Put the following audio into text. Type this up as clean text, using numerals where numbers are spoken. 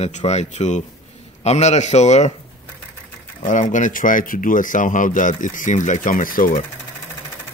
I'm not a sewer, but I'm gonna try to do it somehow that it seems like I'm a sewer.